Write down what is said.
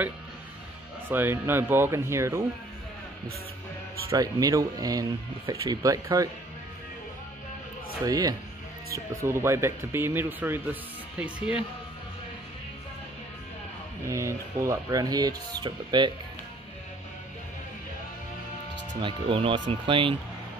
So no bogging here at all, just straight metal and the factory black coat. So yeah, strip this all the way back to bare metal through this piece here, and all up around here, just strip it back just to make it all nice and clean.